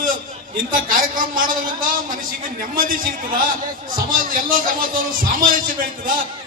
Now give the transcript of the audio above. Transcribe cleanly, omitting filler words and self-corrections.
ಇಂಥ ಕಾರ್ಯಕ್ರಮ ಮಾಡೋದ್ರಿಂದ ಮನಸ್ಸಿಗೆ ನೆಮ್ಮದಿ ಸಿಗ್ತದ, ಸಮಾಜ ಎಲ್ಲ ಸಮಾಜದವರು ಸಾಮರಸ್ಯ ಬೆಳೀತದ.